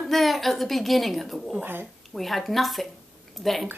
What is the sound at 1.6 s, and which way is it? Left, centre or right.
Speech, right.